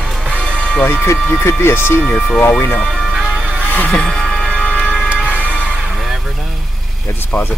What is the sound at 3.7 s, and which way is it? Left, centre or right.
Music, left.